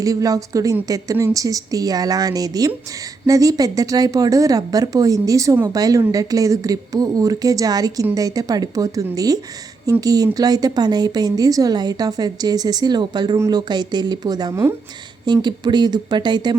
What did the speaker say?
Vlogs కూడా ఇంత ఎత్తు నుంచి తీయాలా అనేది. నాది పెద్ద ట్రైపాడ్ రబ్బర్ పోయింది, సో మొబైల్ ఉండట్లేదు, గ్రిప్పు ఊరికే జారి కింద అయితే పడిపోతుంది. ఇంక ఈ ఇంట్లో అయితే పని అయిపోయింది. So light off చేసేసి లోపల రూమ్లోకి అయితే వెళ్ళిపోదాము. ఇంక ఇప్పుడు ఈ దుప్పటి అయితే.